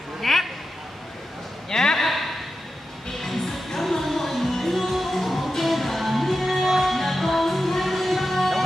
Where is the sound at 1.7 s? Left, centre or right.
Centre.